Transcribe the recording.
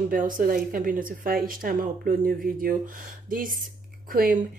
Bell so that you can be notified each time I upload new video. This cream